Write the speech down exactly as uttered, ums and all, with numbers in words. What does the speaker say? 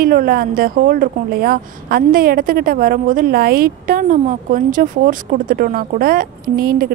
உள்ள அந்த ஹோல் இருக்கும் இல்லையா, அந்த இடத்துக்கிட்ட வரும்போது லைட்டாக நம்ம கொஞ்சம் ஃபோர்ஸ் கொடுத்துட்டோன்னா கூட நீண்டுக்கிட்டு.